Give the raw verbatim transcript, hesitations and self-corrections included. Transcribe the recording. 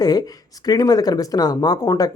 Screen మీద కనిపిస్తున్న మా కాంటాక్ట్.